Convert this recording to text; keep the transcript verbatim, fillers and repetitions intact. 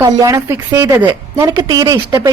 കല്യാണം ഫിക്സ് ചെയ്തത് നിനക്ക് തീരെ ഇഷ്ടപ്പെട്ട.